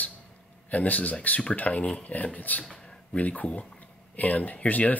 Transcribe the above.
And this is like super tiny and it's really cool. And here's the other